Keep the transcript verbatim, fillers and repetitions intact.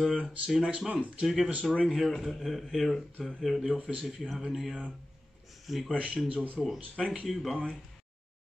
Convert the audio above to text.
Uh, see you next month. Do give us a ring here at the, here at the, here at the office if you have any uh, any questions or thoughts. Thank you. Bye.